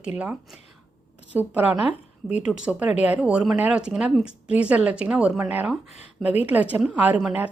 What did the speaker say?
ஊற்றிடலாம். சூப்பரான beetroot soup ready ஆயிரும். 1 மணி நேரம் வச்சிங்கன்னா, ஃப்ரீசரில் வச்சிங்கன்னா 1 மணி நேரம், நம்ம வீட்டில் வச்சோம்னா 6 மணி நேரம்.